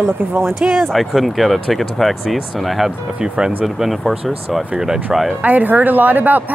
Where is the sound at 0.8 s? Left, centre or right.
Centre.